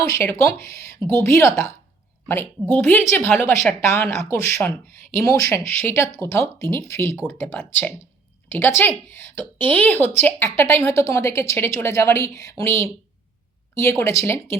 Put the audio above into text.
সেরকম গভীরতা, মানে গভীর যে ভালোবাসা, টান, আকর্ষণ, ইমোশন, সেটা কোথাও তিনি ফিল করতে পারছেন, ঠিক আছে? তো এই হচ্ছে একটা টাইম হয়তো তোমাদেরকে ছেড়ে চলে যাওয়ারই উনি ইয়ে করেছিলেন, কিন্তু।